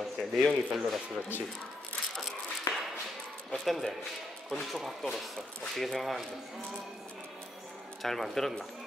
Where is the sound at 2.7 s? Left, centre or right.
Left.